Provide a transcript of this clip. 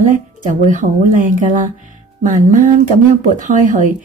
呢，就會好靚噶啦。慢慢咁樣撥開佢。